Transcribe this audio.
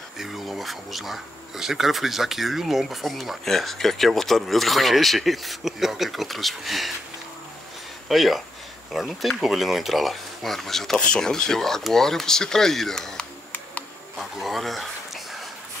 Eu e o Lomba fomos lá. Eu sempre quero frisar que eu e o Lomba fomos lá. É, quer botar no meio de qualquer jeito. E olha o que que eu trouxe pro Gui. Aí, ó. Agora não tem como ele não entrar lá. Mano, mas eu tá funcionando? Agora eu vou ser traíra. Agora.